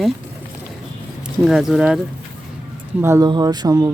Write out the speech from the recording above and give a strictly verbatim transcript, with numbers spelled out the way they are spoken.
গাজর আর ভালো হওয়ার সম্ভব।